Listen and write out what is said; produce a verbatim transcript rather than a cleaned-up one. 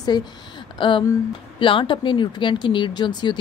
से प्लांट अपने न्यूट्रिएंट की नीड जो सी होती।